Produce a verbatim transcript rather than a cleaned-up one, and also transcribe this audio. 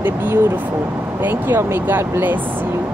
The beautiful. Thank you. May God bless you.